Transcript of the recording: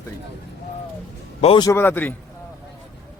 भाऊ, शुभरात्री.